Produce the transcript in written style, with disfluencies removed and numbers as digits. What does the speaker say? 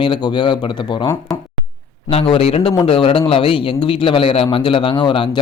சமையலுக்கு உபயோகப்படுத்த போகிறோம். நாங்கள் ஒரு 2-3 வருடங்களாகவே எங்கள் வீட்டில் விளையிற மஞ்சளை தாங்க ஒரு 5